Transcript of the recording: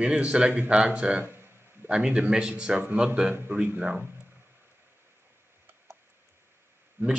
We need to select the character, I mean the mesh itself, not the rig now. Make